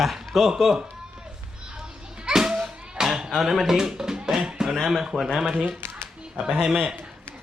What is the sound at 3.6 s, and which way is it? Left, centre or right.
Speech, centre.